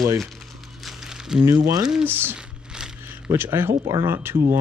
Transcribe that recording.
Of new ones, which I hope are not too long.